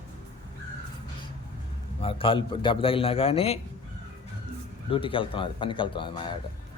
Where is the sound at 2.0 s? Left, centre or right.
Left.